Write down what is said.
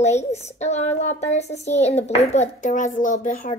Legs are a lot better to see in the blue, but the red's a little bit hard.